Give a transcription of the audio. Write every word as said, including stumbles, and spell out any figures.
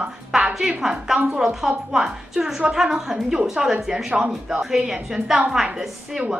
把这款当做了 top one，就是说它能很有效的减少你的黑眼圈，淡化你的细纹。